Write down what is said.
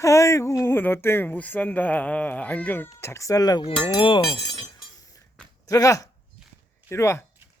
아이고, 너 때문에 못 산다. 안경 작살나고. 들어가. 이리 와.